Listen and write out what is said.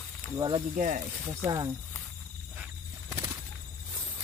Dua lagi guys, pasang.